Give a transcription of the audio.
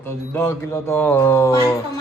તો 10 કિલો તો.